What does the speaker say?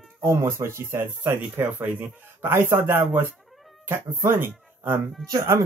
Almost what she said, slightly paraphrasing. But I thought that was kind of funny. I'm